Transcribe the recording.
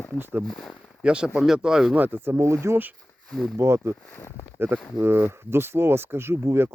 Пусте. Я ще пам'ятаю, знаєте, це молодь, ну, от багато, я так до слова скажу, був я.